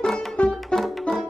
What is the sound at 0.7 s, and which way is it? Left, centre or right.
Music, centre.